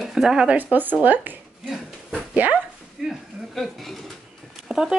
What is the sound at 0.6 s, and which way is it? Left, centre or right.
Speech, right.